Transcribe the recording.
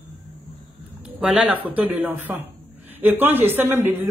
Voilà la photo de l'enfant. Et quand j'essaie même de